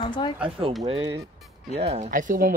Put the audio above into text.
Sounds like? I feel way, yeah. I feel one.